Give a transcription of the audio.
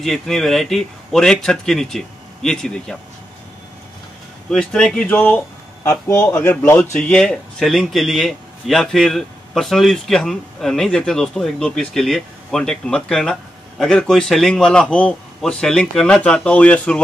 इतनी वैरायटी और एक छत के नीचे। ये चीज देखिए आप। तो इस तरह की जो आपको अगर ब्लाउज चाहिए सेलिंग के लिए या फिर पर्सनली यूज के हम नहीं देते दोस्तों, एक दो पीस के लिए कांटेक्ट मत करना। अगर कोई सेलिंग वाला हो और सेलिंग करना चाहता हो या शुरुआत।